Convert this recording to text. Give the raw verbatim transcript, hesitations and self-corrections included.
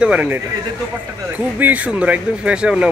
পারেন এটা খুবই সুন্দর, একদম ফ্যাশন।